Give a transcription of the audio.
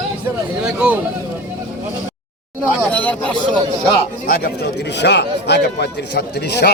আগে 3400, আগে 35, 3600।